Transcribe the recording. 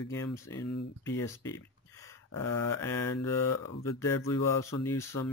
Games in PSP. And with that we will also need some